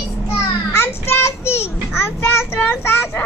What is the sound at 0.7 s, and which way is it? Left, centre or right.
Child singing, left.